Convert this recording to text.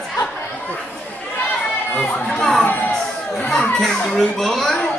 Oh, from Come on. Come on, kangaroo boy.